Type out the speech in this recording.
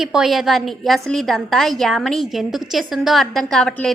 పోయేదాన్ని. అసలు ఇదంతా యామిని ఎందుకు చేసిందో అర్థం కావట్లేదు.